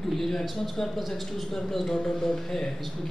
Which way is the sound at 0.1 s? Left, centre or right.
Centre.